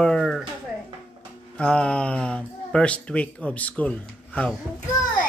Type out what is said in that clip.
First week of school? How? Good.